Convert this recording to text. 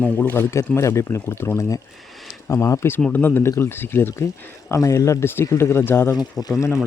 உங்களுக்கு அதுக்கேற்ற மாதிரி அப்டேட் பண்ணி கொடுத்துருவோனுங்க. நம்ம ஆஃபீஸ் மட்டும்தான் திண்டுக்கல் டிஸ்ட்ரிக்டில் இருக்குது. ஆனால் எல்லா டிஸ்ட்ரிக்டில் இருக்கிற ஜாதகம் ஃபோட்டோவுமே நம்ம.